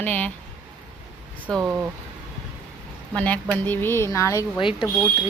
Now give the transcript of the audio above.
ಮನೆ. ಸೊ ಮನ್ಯಾಗ ಬಂದೀವಿ. ನಾಳೆಗೆ ವೈಟ್ ಬೂಟ್ ರೀ.